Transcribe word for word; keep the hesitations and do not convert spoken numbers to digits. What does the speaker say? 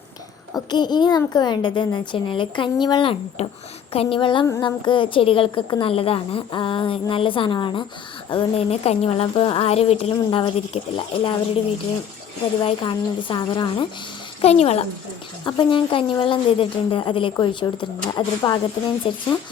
Okay, ഇനി നമുക്ക് വേണ്ടത് എന്താണെന്ന് വെച്ച് കഴിഞ്ഞാൽ കഞ്ഞിവെള്ളമാണ് കേട്ടോ. കഞ്ഞിവെള്ളം നമുക്ക് ചെടികൾക്കൊക്കെ നല്ലതാണ്, നല്ല സാധനമാണ്. അതുകൊണ്ട് തന്നെ കഞ്ഞിവെള്ളം ഇപ്പോൾ ആരുടെ വീട്ടിലും ഉണ്ടാവാതിരിക്കത്തില്ല, എല്ലാവരുടെ വീട്ടിലും പതിവായി കാണുന്നൊരു സാധനമാണ് കഞ്ഞിവെള്ളം. അപ്പം ഞാൻ കഞ്ഞിവെള്ളം എന്ത് ചെയ്തിട്ടുണ്ട്, അതിലേക്ക് ഒഴിച്ചു കൊടുത്തിട്ടുണ്ട്. അതിന് പാകത്തിനനുസരിച്ച്.